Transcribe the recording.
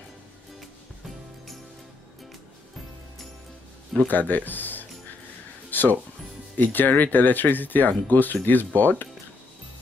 Look at this. So it generates electricity and goes to this board.